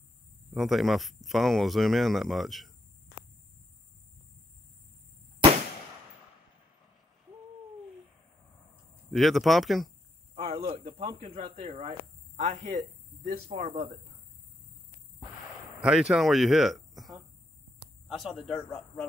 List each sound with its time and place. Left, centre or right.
0.5 s speech: centre
9.1 s speech: centre
10.3 s speech: right
15.8 s speech: centre